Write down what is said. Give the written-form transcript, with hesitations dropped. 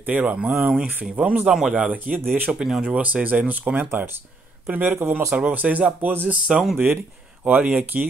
À mão, enfim. Vamos dar uma olhada aqui, deixa a opinião de vocês aí nos comentários. Primeiro que eu vou mostrar para vocês é a posição dele. Olhem aqui.